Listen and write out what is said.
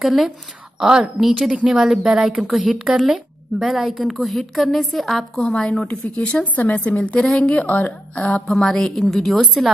कर लें और नीचे दिखने वाले बेल आइकन को हिट कर लें। बेल आइकन को हिट करने से आपको हमारे नोटिफिकेशन समय से मिलते रहेंगे और आप हमारे इन वीडियोस से लाभ।